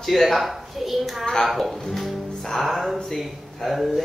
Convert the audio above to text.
ชื่ออะไรครับ ชื่ออิงครับ ครับผม3 4ทะเล